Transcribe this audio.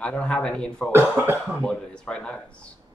I don't have any info on what it is right now. It's